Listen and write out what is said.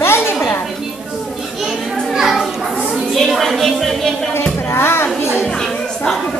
Belli e bravi. Dietro, dietro, dietro. Che bravi. Sono.